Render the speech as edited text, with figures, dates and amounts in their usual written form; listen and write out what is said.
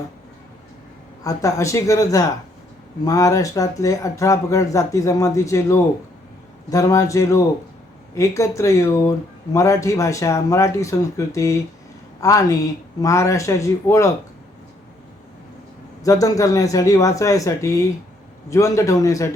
आता अशी गरज हा, महाराष्ट्रातले 18 पगड जाती जमातीचे लोक, धर्माचे लोक एकत्र येऊन मराठी भाषा, मराठी संस्कृती आणि महाराष्ट्राची ओळख जतन करण्यासाठी, वाचवायसाठी, जिवंत ठेवण्यासाठी.